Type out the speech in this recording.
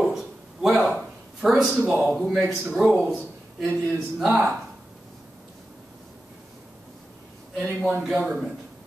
Well, first of all, who makes the rules? It is not any one government.